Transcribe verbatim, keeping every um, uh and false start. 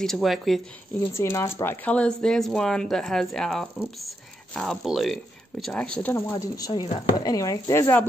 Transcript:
To work with. You can see nice bright colors. There's one that has our, oops, our blue, which I actually don't know why I didn't show you that, but anyway, there's our